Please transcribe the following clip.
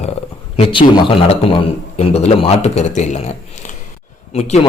நிச்சயமாக நடக்கும் என்பதில் மாற்று கருத்தே இல்லைங்க. முக்கியமாக.